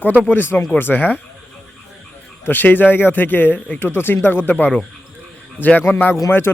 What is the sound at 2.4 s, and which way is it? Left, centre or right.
Speech, left.